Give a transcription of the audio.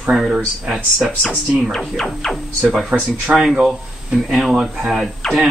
Parameters at step 16 right here. So by pressing triangle and the analog pad down,